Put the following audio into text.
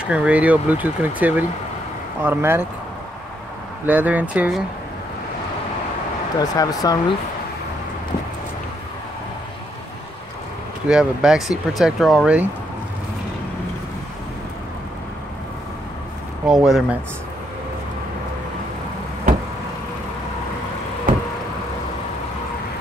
Screen radio, Bluetooth connectivity, automatic, leather interior. Does have a sunroof. Do have a back seat protector already. All weather mats.